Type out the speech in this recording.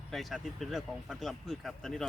แปลงสาธิตเป็นเรื่องของพันธุกรรมพืชครับตอนนี้เรา